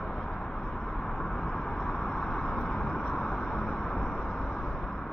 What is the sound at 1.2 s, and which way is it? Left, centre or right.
Vehicle, centre.